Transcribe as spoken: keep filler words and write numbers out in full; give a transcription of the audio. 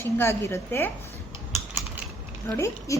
ಆಗಿರುತ್ತೆ ನೋಡಿ.